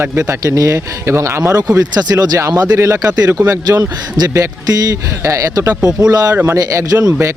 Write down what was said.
লাগবে তাকে নিয়ে। এবং আমারও খুব ইচ্ছা ছিল যে আমাদের এলাকাতে এরকম একজন যে ব্যক্তি এতটা পপুলার, মানে একজন।